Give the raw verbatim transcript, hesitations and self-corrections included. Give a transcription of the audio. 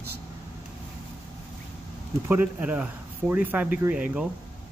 You put it at a forty-five degree angle.